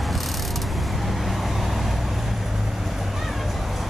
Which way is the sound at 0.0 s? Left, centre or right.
Centre.